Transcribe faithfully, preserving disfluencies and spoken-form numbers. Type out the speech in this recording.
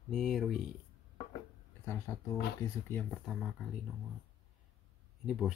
Ini Rui, salah satu Kizuki yang pertama kali nongol. Ini bos.